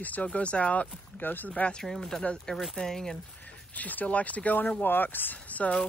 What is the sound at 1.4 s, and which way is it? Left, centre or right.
Speech, left.